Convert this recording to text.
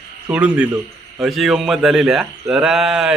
सोडून दिलो. अशी गंमत झालेली आहे जरा.